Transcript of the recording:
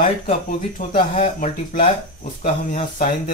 Divide का opposite होता है मल्टीप्लाई, उसका हम यहाँ साइन।